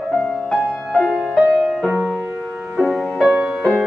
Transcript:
(no speech)